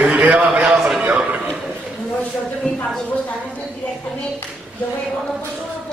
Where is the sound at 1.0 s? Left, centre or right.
Right.